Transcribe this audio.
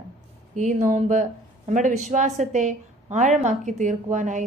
ഈ നോമ്പ് നമ്മുടെ വിശ്വാസത്തെ ആഴമാക്കി തീർക്കുവാനായി.